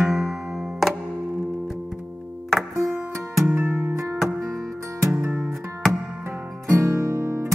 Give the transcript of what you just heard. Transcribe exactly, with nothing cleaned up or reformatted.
(no speech)